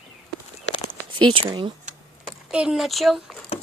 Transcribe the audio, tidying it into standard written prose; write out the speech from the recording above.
Featuring Aiden Netshow.